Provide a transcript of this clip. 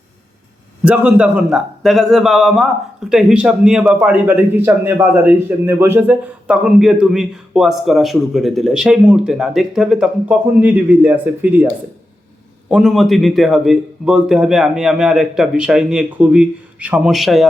যখন তখন না। দেখা যায় বাবা মা একটা হিসাব নিয়ে বা পারিবারিক হিসাব নিয়ে, বাজারের হিসাব নিয়ে বসেছে, তখন গিয়ে তুমি ওয়াজ করা শুরু করে দিলে, সেই মুহূর্তে না। দেখতে হবে তখন কখন নিরিবিলি আছে, ফ্রি আছে, অনুমতি নিতে হবে, বলতে হবে আমি আর একটা বিষয় নিয়ে খুবই সমস্যায়।